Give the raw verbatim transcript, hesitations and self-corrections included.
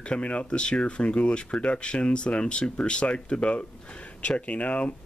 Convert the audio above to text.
Coming out this year from Ghoulish Productions that I'm super psyched about checking out.